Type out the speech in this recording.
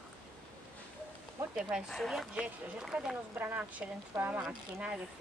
Mo te fai questo viaggetto, cercate non sbranacce dentro la macchina, che.